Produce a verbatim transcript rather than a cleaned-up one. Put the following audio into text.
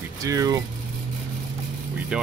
We do. We don't.